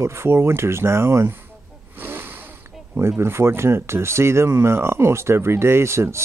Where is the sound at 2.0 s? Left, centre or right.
Right.